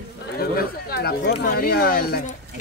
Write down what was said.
La cosa sería el...